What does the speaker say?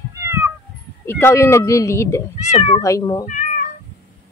Ikaw yung nagli-lead sa buhay mo.